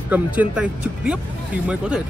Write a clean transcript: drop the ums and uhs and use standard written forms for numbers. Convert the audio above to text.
Cầm trên tay trực tiếp thì mới có thể.